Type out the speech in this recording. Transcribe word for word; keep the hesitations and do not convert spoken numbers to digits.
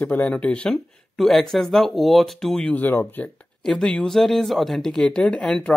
Annotation to access the OAuth two user object. If the user is authenticated and